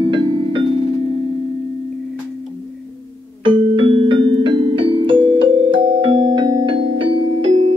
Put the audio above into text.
(no speech)